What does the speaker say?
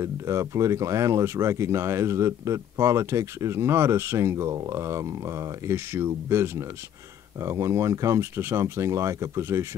Political analysts recognize that politics is not a single issue business. When one comes to something like a position